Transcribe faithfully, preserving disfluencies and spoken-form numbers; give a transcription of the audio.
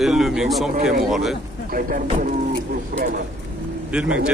Элүү миң сом кеми бар дейт. Бир миң.